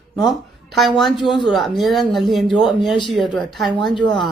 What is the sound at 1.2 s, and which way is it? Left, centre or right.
Speech, centre.